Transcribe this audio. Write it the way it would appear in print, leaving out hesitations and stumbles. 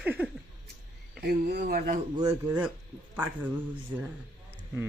ঘুরে ঘুরে পাঠের হচ্ছে না।